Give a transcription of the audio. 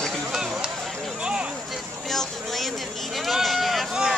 Did Landon eat anything after?